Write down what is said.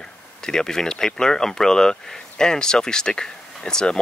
to the LPVNus Papler umbrella and selfie stick. It's a